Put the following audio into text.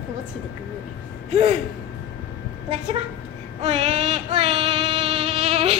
国旗的歌。来，下吧。喂喂。